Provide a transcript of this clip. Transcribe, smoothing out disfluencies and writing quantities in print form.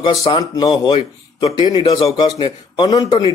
અવકાશ શાંત ન હોય તો તે નિદાસ અવકાશને અનંત.